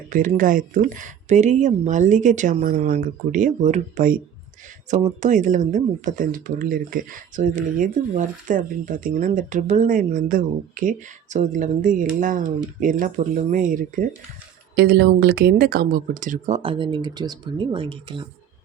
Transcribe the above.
பெருங்காயத்தூள், பெரிய மளிகை ஜாமான் வாங்கக்கூடிய ஒரு பை. ஸோ மொத்தம் இதில் வந்து 35 பொருள் இருக்குது. ஸோ இதில் எது ஒர்த்து அப்படின்னு பார்த்தீங்கன்னா இந்த 999 வந்து ஓகே. ஸோ இதில் வந்து எல்லா பொருளுமே இருக்குது. இதில் உங்களுக்கு எந்த காம்போ பிடிச்சிருக்கோ அதை நீங்கள் சூஸ் பண்ணி வாங்கிக்கலாம்.